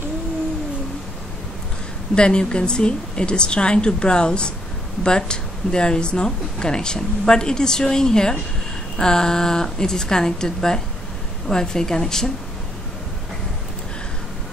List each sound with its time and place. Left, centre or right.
2.1 s a woman's voice: centre